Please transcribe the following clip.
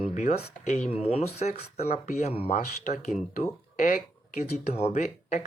viewers, এই monosex tilapia মাছটা কিন্তু 1 কেজিতে হবে 1